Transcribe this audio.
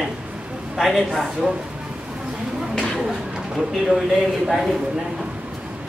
Tay này thả xuống. Vuốt từ đôi lên thì tay này vuốt này.